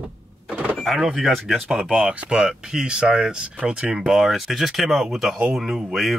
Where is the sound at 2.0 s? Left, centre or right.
Centre.